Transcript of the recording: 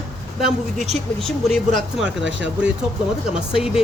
Ben bu videoyu çekmek için burayı bıraktım arkadaşlar. Burayı toplamadık ama sayı belli.